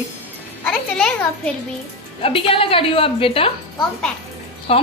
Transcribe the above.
अरे चलेगा फिर भी। अभी क्या लगा रही हो आप बेटा? कॉम्पैक्ट।